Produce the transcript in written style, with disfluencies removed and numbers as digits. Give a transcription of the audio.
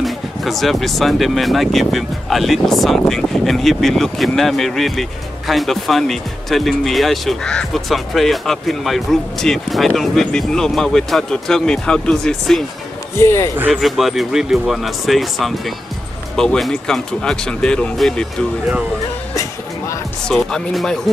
Cause every Sunday, man, I give him a little something, and he be looking at me really kind of funny, telling me I should put some prayer up in my routine. I don't really know Mawe Tatu, tell me, how does it seem? Yeah. Everybody really wanna say something, but when it come to action, they don't really do it. Yeah, man. So I'm in my hood.